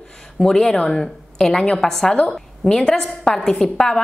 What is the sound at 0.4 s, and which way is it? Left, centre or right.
A woman's voice, centre.